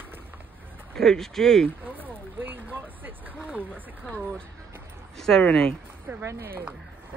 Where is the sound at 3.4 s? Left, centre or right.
Right.